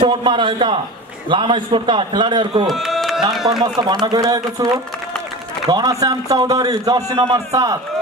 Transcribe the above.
स्पोर्टमा रहेका लामा स्पोर्टका खेलाडीहरूको नाम क्रमशः भन्न गइरहेको छु। Ghanshyam Chaudhary Jersey number 7।